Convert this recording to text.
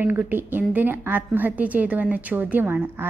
പെൺകുട്ടി എന്തിന് ആത്മഹത്യ ചെയ്തുവെന്ന ചോദ്യമാണ്.